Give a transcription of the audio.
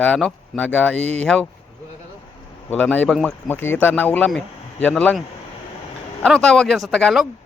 Ano, nag-iihaw. Wala na ibang makikita na ulam eh. Yan na lang. Anong tawag yan sa Tagalog?